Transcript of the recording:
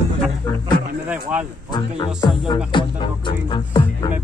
Y me da igual, porque yo soy el mejor de los kings. Y me